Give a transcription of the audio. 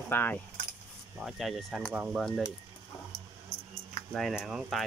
Tay bỏ chai trà xanh qua một bên đi. Đây nè, ngón tay.